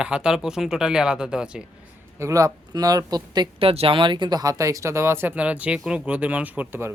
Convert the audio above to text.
হাতার পোষণ টোটালি আলাদা দেওয়া আছে। এগুলো আপনার প্রত্যেকটা জামারই কিন্তু হাতা এক্সট্রা দেওয়া আছে, আপনারা যে কোনো গ্রোথের মানুষ পরতে পারবেন।